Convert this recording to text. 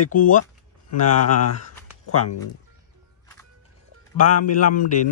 Pleiku á là khoảng 35 đến.